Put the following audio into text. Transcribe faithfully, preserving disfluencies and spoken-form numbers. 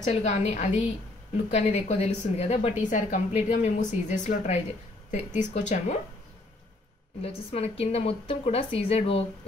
కానీ అది లుక్ అనేది ఎక్కువ తెలుస్తుంది కదా. బట్ ఈసారి కంప్లీట్గా మేము సీజర్స్లో ట్రై తీసుకొచ్చాము. ఇది వచ్చేసి మన కింద మొత్తం కూడా సీజెడ్ వర్క్.